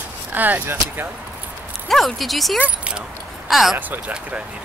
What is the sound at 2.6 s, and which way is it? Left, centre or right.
Speech, centre.